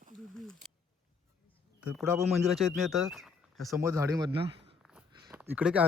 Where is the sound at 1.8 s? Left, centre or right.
Centre.